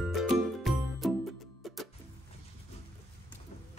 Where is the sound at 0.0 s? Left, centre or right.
Centre.